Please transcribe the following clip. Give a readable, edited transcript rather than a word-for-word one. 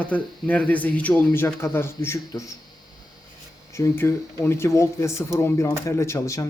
Neredeyse hiç olmayacak kadar düşüktür. Çünkü 12 volt ve 0.11 amperle çalışan.